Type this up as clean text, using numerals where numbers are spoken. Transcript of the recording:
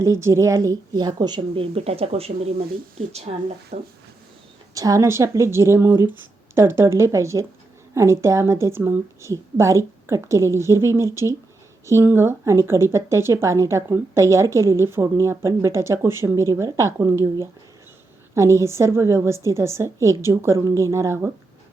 जिरे आले ह्या कोशिंबीर बिटाच्या कोशिंबिरीमध्ये की छान लागतं. छान असे आपले जिरे मोहरी तडतडले पाहिजेत आणि त्यामध्येच मग ही बारीक कट केलेली हिरवी मिरची, हिंग आणि कढीपत्त्याचे पाने टाकून तयार केलेली फोडणी आपण बिटाच्या कोशिंबिरीवर टाकून घेऊया आणि हे सर्व व्यवस्थित असं एकजीव करून घेणार आहोत.